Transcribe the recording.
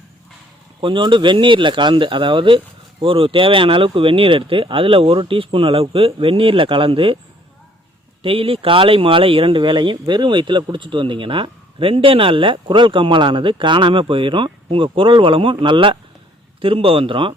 கொஞ்சோண்டு வெந்நீரில் கலந்து, அதாவது ஒரு தேவையான அளவுக்கு வெந்நீர் எடுத்து அதில் ஒரு டீஸ்பூன் அளவுக்கு வெந்நீரில் கலந்து டெய்லி காலை மாலை 2 வேளையும் வெறும் வயிற்றுல குடிச்சிட்டு வந்தீங்கன்னா 2 நாளில் குரல் கம்மலானது காணாமல் போயிடும். உங்கள் குரல் வளமும் நல்லா திரும்ப வந்துடும்.